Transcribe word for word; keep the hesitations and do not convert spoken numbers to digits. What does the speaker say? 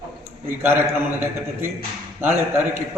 ಈ ಕಾರ್ಯಕ್ರಮ ನಡೆಯಕತ್ತೈತಿ. ನಾಳೆ ತಾರೀಕು.